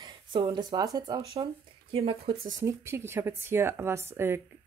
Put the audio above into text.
So, und das war's jetzt auch schon. Hier mal kurz das Sneak Peek. Ich habe jetzt hier was